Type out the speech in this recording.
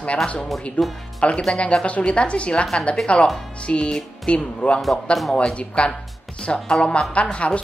Merah seumur hidup. Kalau kita nggak kesulitan sih silahkan. Tapi kalau si tim ruang dokter mewajibkan kalau makan harus